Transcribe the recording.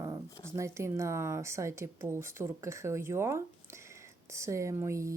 Знайти на сайті polstore.kh.ua. Це мої.